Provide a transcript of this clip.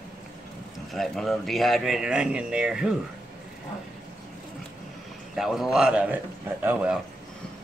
Looks like my little dehydrated onion there. Whew. That was a lot of it, but oh well.